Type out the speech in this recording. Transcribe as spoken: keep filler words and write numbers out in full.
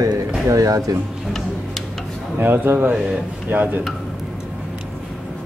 也要压紧，然后这个也压紧。